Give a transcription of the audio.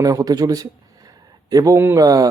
হতে চলেছে। এবং